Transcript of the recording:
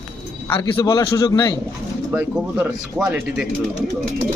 আর কিছু বলার সুযোগ নাই ভাই, কবুতর কোয়ালিটি দেখতে হইব তো।